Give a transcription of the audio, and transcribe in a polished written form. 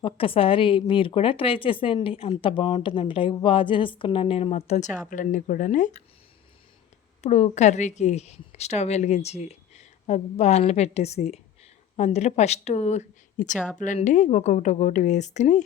ఒక్కసారి మీరు కూడా ట్రై చేసేయండి, అంత బాగుంటుంది అనమాట. ఇవి బాగా చేసేసుకున్నాను నేను మొత్తం చేపలన్నీ కూడా. ఇప్పుడు కర్రీకి స్టవ్ వెలిగించి బాణలు పెట్టేసి అందులో ఫస్ట్ ఈ చేపలండి ఒక్కొక్కటి ఒక్కొక్కటి వేసుకుని.